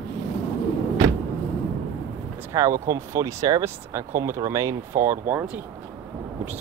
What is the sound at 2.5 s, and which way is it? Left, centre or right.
Speech, centre.